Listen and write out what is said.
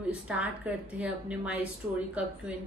Start करते हैं अपने my story cup Q.